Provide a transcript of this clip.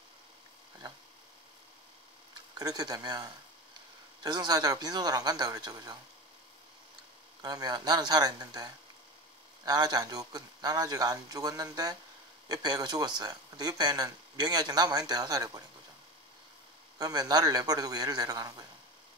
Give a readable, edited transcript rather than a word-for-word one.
그죠? 그렇게 되면 저승사자가 빈손으로 안 간다 그랬죠. 그죠? 그러면 나는 살아있는데 난 아직 안 죽었는데 옆에 애가 죽었어요. 근데 옆에 애는 명이 아직 남아있는데 자살해버린 거죠. 그러면 나를 내버려두고 얘를 데려가는 거예요.